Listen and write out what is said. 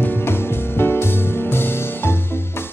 (no speech)